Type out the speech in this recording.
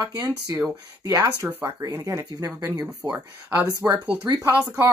Into the Astrofuckery. And again, if you've never been here before, this is where I pull three piles of cards.